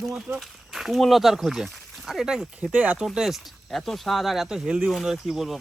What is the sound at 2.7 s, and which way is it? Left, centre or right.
Speech, centre.